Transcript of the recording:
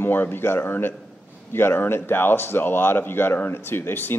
More of you got to earn it. You got to earn it. Dallas is a lot of you got to earn it too. They've seen